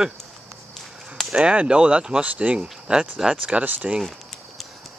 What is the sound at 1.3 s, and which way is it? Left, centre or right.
Speech, right.